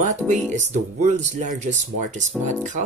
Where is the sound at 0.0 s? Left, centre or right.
Right.